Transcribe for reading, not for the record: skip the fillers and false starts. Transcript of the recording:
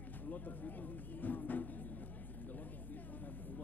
A lot of people is in London, and a lot of people have a lot.